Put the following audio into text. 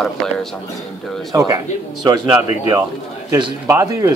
Of players on the team do as well. Okay, so it's not a big deal. Does it bother you?